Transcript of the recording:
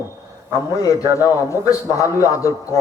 আম্মু এটা নাও, আম্মু বেশ ভালোই আদর।